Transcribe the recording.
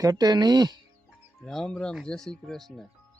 ઘટે નહીં. રામ રામ, જય શ્રી કૃષ્ણ.